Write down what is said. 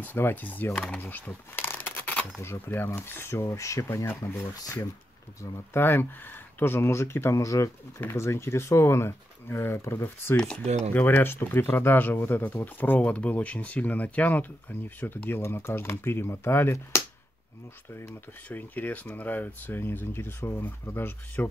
Давайте сделаем уже, чтоб уже прямо все вообще понятно было всем. Тут замотаем. Тоже мужики там уже как бы заинтересованы, продавцы. Говорят, что при продаже вот этот вот провод был очень сильно натянут. Они все это дело на каждом перемотали. Потому что им это все интересно, нравится, и они заинтересованы в продаже. Все.